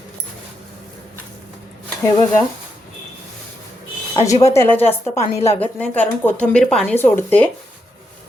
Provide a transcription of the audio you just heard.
हे बघा, अजिबात त्याला जास्त पाणी लागत नाही, कारण कोथिंबीर पाणी सोडते.